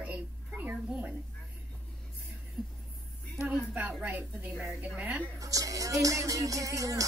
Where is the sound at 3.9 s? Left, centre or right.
Right.